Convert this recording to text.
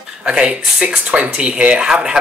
Okay, 6:20 here. Haven't had